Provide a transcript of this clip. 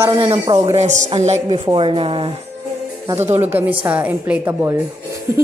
Nagkaroon na ng progress unlike before na natutulog kami sa inflatable.